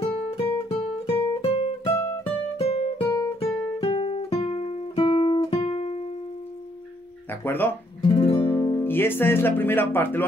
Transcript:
¿De acuerdo? Y esa es la primera parte. Lo